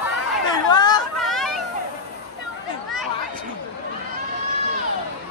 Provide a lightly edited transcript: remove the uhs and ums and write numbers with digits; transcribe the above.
Đỉnh quá.